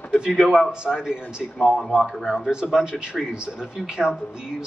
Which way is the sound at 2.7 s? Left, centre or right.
Centre.